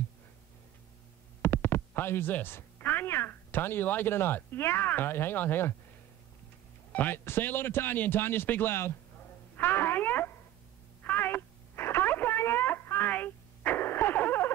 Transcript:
Hi, who's this? Tanya. Tanya, you like it or not? Yeah. All right, hang on, hang on. All right, say hello to Tanya, and Tanya, speak loud. Hi. Tanya? Hi. Hi, Tanya. Hi.